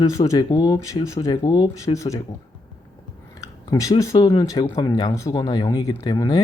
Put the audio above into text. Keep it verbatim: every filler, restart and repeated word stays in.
실수 제곱, 실수 제곱, 실수 제곱. 그럼 실수는 제곱하면 양수거나 영이기 때문에.